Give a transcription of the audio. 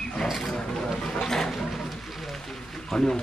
Có.